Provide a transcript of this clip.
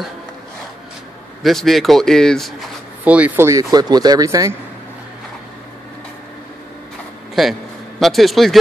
This vehicle is fully, fully equipped with everything. Okay, now Tish, please give